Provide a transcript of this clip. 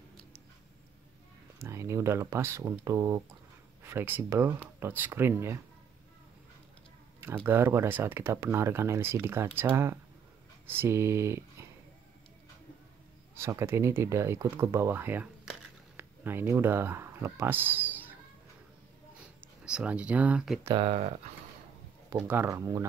Nah, ini udah lepas untuk fleksibel touchscreen ya, agar pada saat kita penarikan LCD kaca, si soket ini tidak ikut ke bawah ya. Nah, ini udah lepas. Selanjutnya kita bongkar menggunakan.